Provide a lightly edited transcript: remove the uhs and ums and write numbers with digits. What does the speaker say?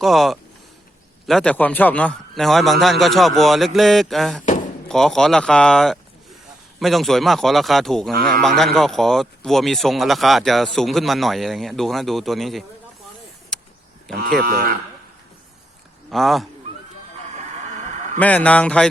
ก็ แล้วแต่ความชอบเนาะในห้อยบางท่านก็ชอบวัวเล็กๆอ่ะขอราคา ไม่ต้องสวยมากขอราคาถูกอะไรเงี้ยบางท่านก็ขอวัวมีทรงราคาอาจจะสูงขึ้นมาหน่อยอะไรเงี้ยดูนะดูตัวนี้สิ อย่างเทพเลย อ๋อ แม่นางไทย